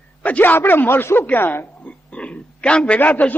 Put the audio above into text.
પછી આપણે મળશું ક્યાં? ક્યાંક ભેગા થશું.